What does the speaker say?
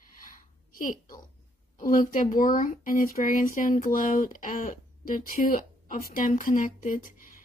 He looked at War, and his dragonstone glowed as the two of them connected.